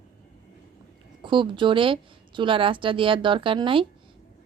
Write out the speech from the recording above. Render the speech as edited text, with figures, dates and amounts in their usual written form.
খুব জোরে চুলার আঁচটা দেওয়ার দরকার নাই।